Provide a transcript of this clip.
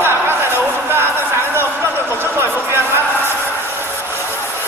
Các giải đấu chúng ta từ sáng đến giờ cũng đã được tổ chức bởi công ty An Phát.